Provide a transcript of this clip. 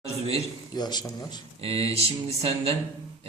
Zübeyir. İyi akşamlar. Şimdi senden